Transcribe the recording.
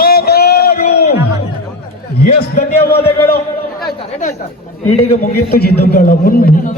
6. S, ಧನ್ಯವಾದಗಳು. ಇಡೀಗ ಮುಗೀತು ಜಿದ್ದುಗಳ ಉಂಡು.